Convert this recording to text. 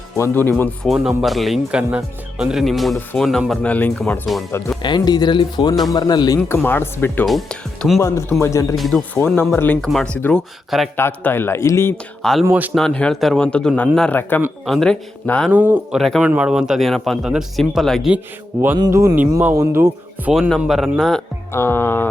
ಒಂದು ನಿಮ್ಮೊಂದು phone number ಲಿಂಕನ್ನು, ಅಂದರೆ ನಿಮ್ಮೊಂದು ಫೋನ್ ನಂಬರ್ನ ಲಿಂಕ್ ಮಾಡಿಸುವಂಥದ್ದು. ಆ್ಯಂಡ್ ಇದರಲ್ಲಿ ಫೋನ್ ನಂಬರ್ನ ಲಿಂಕ್ ಮಾಡಿಸ್ಬಿಟ್ಟು ತುಂಬ ಅಂದರೆ ತುಂಬ ಜನರಿಗೆ ಇದು phone number link ಮಾಡಿಸಿದ್ರು ಕರೆಕ್ಟ್ ಆಗ್ತಾ ಇಲ್ಲ. ಇಲ್ಲಿ ಆಲ್ಮೋಸ್ಟ್ ನಾನು ಹೇಳ್ತಾ ಇರುವಂಥದ್ದು ಅಂದರೆ ನಾನು ರೆಕಮೆಂಡ್ ಮಾಡುವಂಥದ್ದು ಏನಪ್ಪ ಅಂತಂದರೆ, ಸಿಂಪಲಾಗಿ ಒಂದು ನಿಮ್ಮ ಒಂದು ಫೋನ್ ನಂಬರನ್ನು.